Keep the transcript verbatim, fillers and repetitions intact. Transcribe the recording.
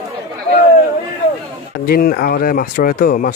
Jin awre master to.